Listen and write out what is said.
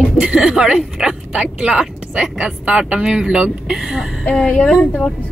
Har du pratat klart så jag kan starta min vlogg? Ja, jag vet inte vart vi